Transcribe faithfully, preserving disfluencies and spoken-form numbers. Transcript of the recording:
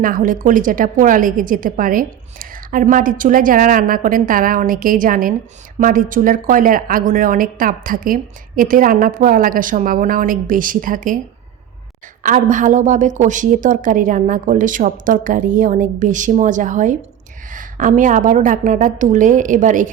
না হলে কলিজাটা পোড়া লেগে যেতে পারে। আর মাটির চুলায় যারা রান্না করেন তারা অনেকেই জানেন মাটির চুলার কয়লার আগুনের অনেক তাপ থাকে, এতে রান্না পোড়া লাগার সম্ভাবনা অনেক বেশি থাকে। আর ভালোভাবে কষিয়ে তরকারি রান্না করলে সব তরকারি অনেক বেশি মজা হয়। আমি আবারও ঢাকনাটা তুলে এবার।